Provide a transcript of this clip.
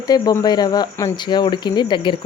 అయితే బొంబాయి రవ్వ మంచిగా ఉడికింది, దగ్గరకు.